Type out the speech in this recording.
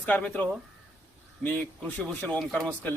नमस्कार मित्र हो, मी कृषीभूषण ओमकार मस्कले.